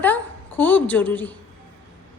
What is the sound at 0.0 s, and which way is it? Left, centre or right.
A woman's voice, centre.